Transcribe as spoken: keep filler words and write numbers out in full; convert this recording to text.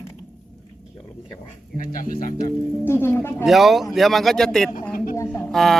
เขียวลงแถว จริงๆมันก็ เดี๋ยวเดี๋ยวมันก็จะติด อ่า